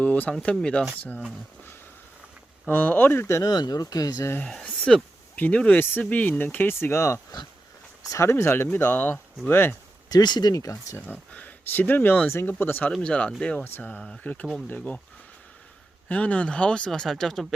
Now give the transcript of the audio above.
상태입니다. 자, 어릴 때는 이렇게 이제 습, 비누로에 습이 있는 케이스가 사름이 잘 됩니다. 왜? 덜 시드니까. 자, 시들면 생각보다 사름이 잘 안 돼요. 자, 그렇게 보면 되고, 이거는 하우스가 살짝 좀.